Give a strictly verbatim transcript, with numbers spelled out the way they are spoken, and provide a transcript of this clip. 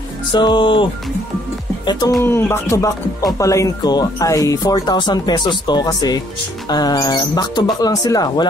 So, etong back-to-back opaline ko ay four thousand pesos to kasi uh, back-to-back lang sila. Wala